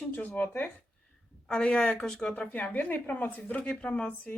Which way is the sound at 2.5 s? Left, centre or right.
Left.